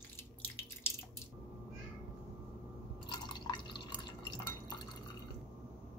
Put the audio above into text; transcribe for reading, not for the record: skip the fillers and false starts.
(no speech)